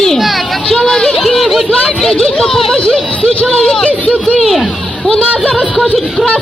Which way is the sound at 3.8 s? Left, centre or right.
Left.